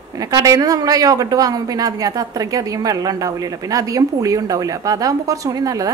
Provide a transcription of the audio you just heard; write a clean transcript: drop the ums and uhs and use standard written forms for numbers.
പിന്നെ കടയിൽ നിന്ന് നമ്മൾ യോഗട്ട് വാങ്ങുമ്പോൾ പിന്നെ അതിനകത്ത് അത്രയ്ക്ക് അധികം വെള്ളം ഉണ്ടാവില്ലല്ലോ, പിന്നെ അധികം പുളിയും ഉണ്ടാവില്ല. അപ്പോൾ അതാകുമ്പോൾ കുറച്ചും കൂടി നല്ലതാണ്.